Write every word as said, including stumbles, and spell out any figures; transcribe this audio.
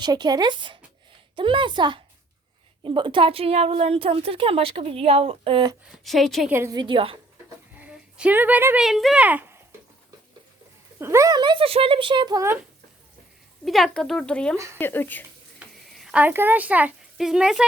Çekeriz. Değil mi Meysa? Bu Tarçın yavrularını tanıtırken başka bir yav, e, şey çekeriz video. Şimdi ben ebeyim, değil mi? Veya neyse, şöyle bir şey yapalım. Bir dakika durdurayım. üç. Arkadaşlar, biz Meysa